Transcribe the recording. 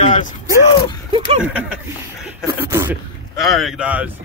Guys. All right, guys.